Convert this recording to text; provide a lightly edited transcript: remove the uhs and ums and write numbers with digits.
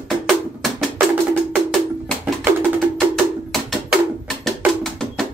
(no speech)